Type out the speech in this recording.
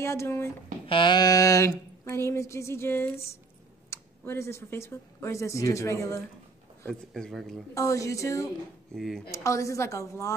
Y'all doing? Hey. My name is Jizzy Jizz. What is this for Facebook? Or is this just regular? It's regular. Oh, it's YouTube? Yeah. Oh, this is like a vlog.